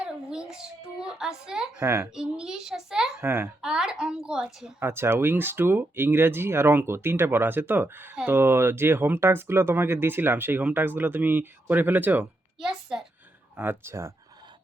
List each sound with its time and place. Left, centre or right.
0.0 s child singing: centre
0.9 s a woman's voice: centre
1.8 s speech: right
2.0 s a woman's voice: centre
3.2 s speech: right
3.6 s a woman's voice: centre
4.8 s speech: right
12.5 s a sound: centre
13.6 s speech: right